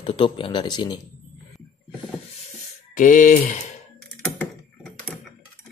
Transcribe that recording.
Tutup yang dari sini. Oke.